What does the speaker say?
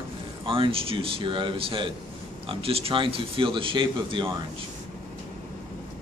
Orange juice here out of his head. I'm just trying to feel the shape of the orange.